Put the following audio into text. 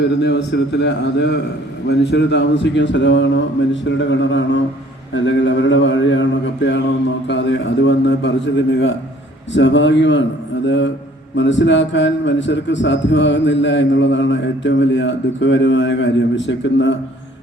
വരുന്ന അവസരത്തിൽ അത് മനുഷ്യർ താമസിക്കുന്ന സ്ഥലമാണോ, മനുഷ്യരുടെ കിണറാണോ, അല്ലെങ്കിൽ അവരുടെ വാഴയാണോ കപ്പയാണോ എന്ന് നോക്കാതെ അത് വന്ന് പറിച്ചു തിന്നുക സ്വാഭാവികമാണ്. അത് മനസ്സിലാക്കാൻ മനുഷ്യർക്ക് സാധ്യമാകുന്നില്ല എന്നുള്ളതാണ് ഏറ്റവും വലിയ ദുഃഖകരമായ കാര്യം. വിശക്കുന്ന